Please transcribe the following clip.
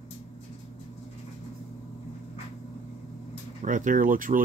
Right there looks really